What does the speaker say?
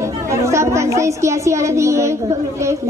सब कल से इसकी ऐसी हालत है, एक।